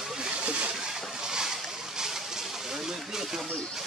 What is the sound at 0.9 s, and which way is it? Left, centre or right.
Boat, centre.